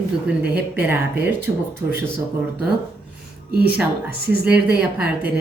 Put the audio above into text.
Bugün de hep beraber çubuk turşusu kurduk. İnşallah sizler de yapar.